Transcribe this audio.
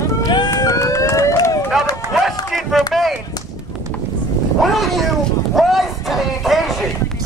Now the question remains, will you rise to the occasion?